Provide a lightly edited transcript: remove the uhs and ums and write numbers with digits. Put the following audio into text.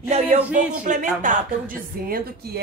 Não, e eu vou complementar. Estão dizendo que